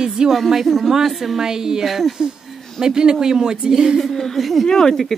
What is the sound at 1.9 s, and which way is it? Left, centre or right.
Speech, centre.